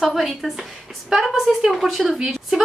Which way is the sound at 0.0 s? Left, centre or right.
Centre.